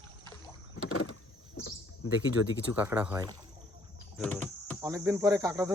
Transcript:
দেখি যদি কিছু কাঁকড়া হয়। অনেকদিন পরে কাঁকড়া।